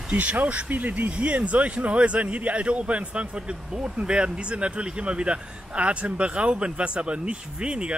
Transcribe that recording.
Die Schauspiele, die hier in solchen Häusern, hier die Alte Oper in Frankfurt geboten werden, die sind natürlich immer wieder atemberaubend, was aber nicht weniger